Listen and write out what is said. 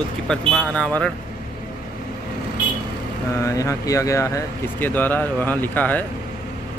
बुद्ध की प्रतिमा अनावरण यहाँ किया गया है, किसके द्वारा वहाँ लिखा है।